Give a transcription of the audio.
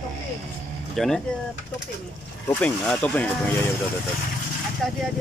Topeng. Macam mana? Ada topeng. Topeng, ah, topeng, topeng. Ya, betul. Atas dia ada.